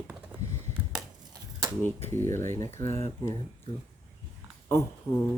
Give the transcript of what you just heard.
นี่คืออะไรนะครับเนี่ยดู โอ้โห